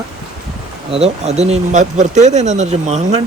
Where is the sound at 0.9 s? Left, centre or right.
Right.